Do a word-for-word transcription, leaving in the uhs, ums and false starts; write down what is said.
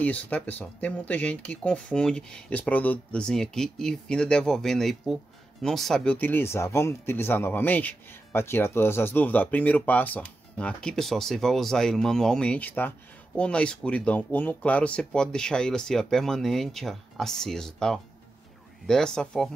Isso, tá, pessoal? Tem muita gente que confunde esse produtozinho aqui e finda devolvendo aí por não saber utilizar. Vamos utilizar novamente para tirar todas as dúvidas. Ó, primeiro passo, ó. Aqui, pessoal, você vai usar ele manualmente, tá? Ou na escuridão ou no claro, você pode deixar ele assim, ó, permanente, ó, aceso, tá? Ó. Dessa forma.